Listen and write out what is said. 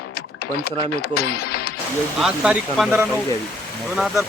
पंचनामे करून योग्य ती आज तारीख नुकसान भरपाई द्यावी. 15/9/2000.